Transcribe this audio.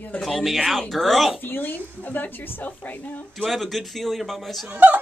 Call me out, girl. Feeling about yourself right now? Do I have a good feeling about myself?